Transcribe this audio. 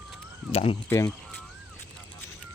Dang piang.